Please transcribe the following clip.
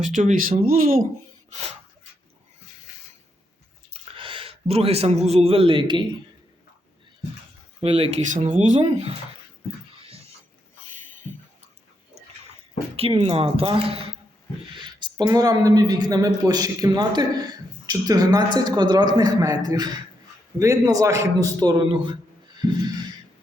Гостьовий санвузол. Другий санвузол великий. Великий санвузол. Кімната з панорамними вікнами, площі кімнати 14 квадратних метрів. Вид на західну сторону.